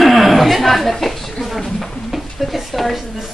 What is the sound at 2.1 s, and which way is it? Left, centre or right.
Speech, centre.